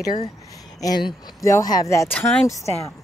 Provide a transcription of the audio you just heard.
And they'll have that timestamp.